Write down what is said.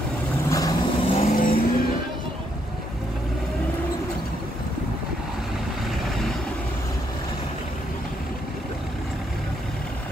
(no speech)